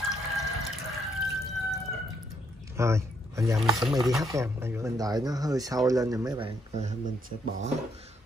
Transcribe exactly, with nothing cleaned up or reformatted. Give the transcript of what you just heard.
Rồi bây giờ mình chuẩn bị đi hấp nha. Mình đợi nó hơi sôi lên rồi mấy bạn, rồi mình sẽ bỏ.